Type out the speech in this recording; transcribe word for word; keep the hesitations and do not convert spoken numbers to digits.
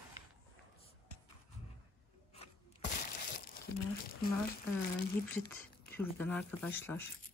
Bunlar e, hibrit türden arkadaşlar.